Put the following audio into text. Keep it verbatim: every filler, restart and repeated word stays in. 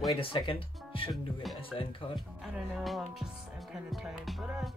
Wait a second. Shouldn't do it as end card. I don't know, I'm just, I'm kind of tired, but I,